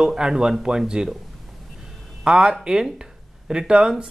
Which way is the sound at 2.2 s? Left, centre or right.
Centre.